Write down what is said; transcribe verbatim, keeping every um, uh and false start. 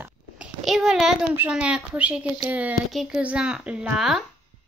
Et voilà, donc j'en ai accroché quelques, quelques-uns là.